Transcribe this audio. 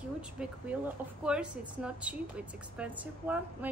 Huge big villa. Of course, it's not cheap, it's expensive one.